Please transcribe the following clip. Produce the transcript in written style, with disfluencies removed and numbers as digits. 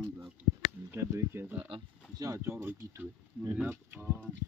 Ishachorwa kitu.